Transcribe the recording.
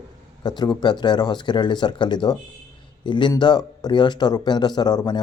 ಕತ್ರಿಗುಪ್ಪೆ ಹತ್ರ ಇರೋ ಹೊಸಕೆರೆಹಳ್ಳಿ ಸರ್ಕಲ್ ಇದು. ಇಲ್ಲಿಂದ real star Upendra sir ಅವ್ರ ಮನೆ.